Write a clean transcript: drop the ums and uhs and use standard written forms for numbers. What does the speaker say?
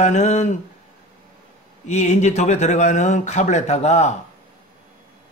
이 엔진톱에 들어가는 카브레타가.